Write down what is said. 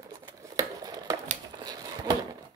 はい。